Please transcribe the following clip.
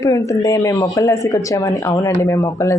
ఉంటుంది మేము మొక్కల నర్సరీకి వచ్చామని. అవునండి, మేము మొక్కల.